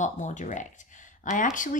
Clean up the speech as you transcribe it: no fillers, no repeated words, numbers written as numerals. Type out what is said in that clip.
Lot more direct. I actually